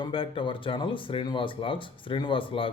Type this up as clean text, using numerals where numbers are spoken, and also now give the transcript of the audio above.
Welcome back to our channel Srinivas vlogs. Srinivas.